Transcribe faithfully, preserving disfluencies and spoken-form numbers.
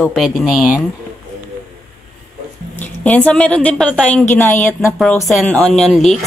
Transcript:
So, pwede na yan. Yan, so meron din pala tayong ginayat na frozen onion leeks.